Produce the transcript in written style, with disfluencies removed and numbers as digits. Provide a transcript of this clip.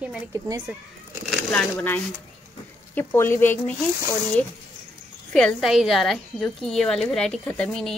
ये मैंने कितने से प्लांट बनाए हैं, ये पॉली बैग में है और ये फैलता ही जा रहा है, जो कि ये वाली वैरायटी ख़त्म ही नहीं।